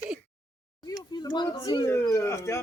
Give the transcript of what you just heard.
Hier viele Mandarinen.